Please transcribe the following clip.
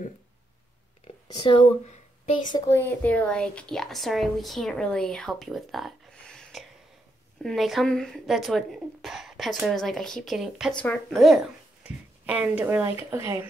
So basically, they're like, yeah, sorry, we can't really help you with that. And they come, that's what PetSway was like, I keep getting PetSmart, ugh. And we're like, okay.